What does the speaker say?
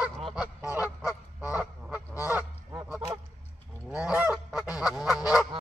(no speech)